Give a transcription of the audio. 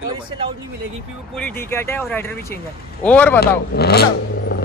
इससे लाउड नहीं मिलेगी क्योंकि पूरी डी कैट है और राइडर भी चेंज है। और बताओ मतलब।